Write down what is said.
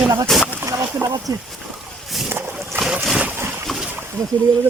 লাফাচ্ছে লাফাচ্ছে লাফাচ্ছে লাফাচ্ছে, চলে গেল।